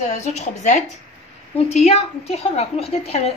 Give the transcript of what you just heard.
زوج خبزات، وانتيا انتي حره، كل وحده.